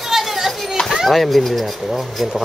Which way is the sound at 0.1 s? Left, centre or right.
Centre.